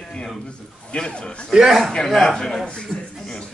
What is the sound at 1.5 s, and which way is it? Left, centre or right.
Speech, centre.